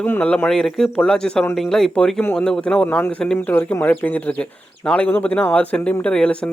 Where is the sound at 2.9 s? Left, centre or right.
Left.